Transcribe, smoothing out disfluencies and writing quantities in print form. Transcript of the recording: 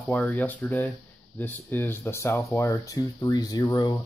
Southwire yesterday. This is the Southwire 230